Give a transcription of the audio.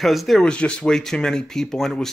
Because there was just way too many people and it was